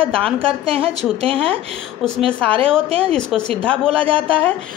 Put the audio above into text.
दान करते हैं, छूते हैं, उसमें सारे होते हैं जिसको सिद्धा बोला जाता है।